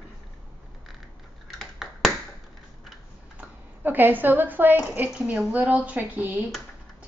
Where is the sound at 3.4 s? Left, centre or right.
Right.